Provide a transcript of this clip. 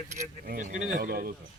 ಹೌದು ಹೌದು ಸರ್.